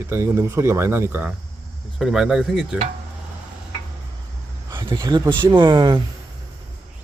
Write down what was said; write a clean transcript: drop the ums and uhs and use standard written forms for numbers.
일단 이건 너무 소리가 많이 나니까, 소리 많이 나게 생겼죠. 일단 캘리퍼 심은.